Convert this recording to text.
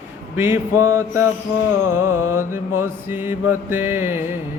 বিপদ আপদ মুসিবতে।